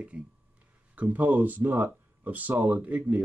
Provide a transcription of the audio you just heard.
Composed not of solid igneous.